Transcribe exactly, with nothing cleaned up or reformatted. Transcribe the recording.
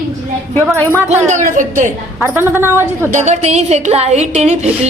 हे बघा, हे म्हातारा. कोण दगड फेकतोय? अरे, त्यांना तर आवाज येत होता. दगड त्यांनी फेकला, ईट त्यांनी फेकली.